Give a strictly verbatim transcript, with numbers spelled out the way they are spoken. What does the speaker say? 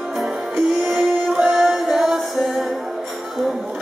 Y vuelve a ser como.